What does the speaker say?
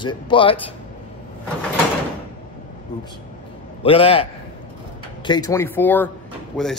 It, but oops, look at that. K24 with a